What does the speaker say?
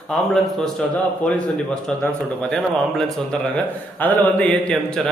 Ambulance first வந்தா police வண்டி first வந்தான்னு சொல்லிட்டு பார்த்தீங்கன்னா நம்ம ஆம்புலன்ஸ் வந்துடுறாங்க. அதில் வந்து ஏற்றி அனுப்பிச்சிடறாங்க.